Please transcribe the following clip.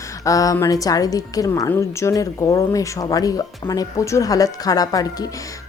মানে চারিদিকের মানুষজনের গরমে সবারই মানে প্রচুর হালাত খারাপ আর কি।